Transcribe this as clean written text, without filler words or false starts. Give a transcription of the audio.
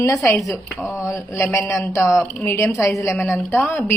చిన్న size lemon అంత, medium size lemon అంతా.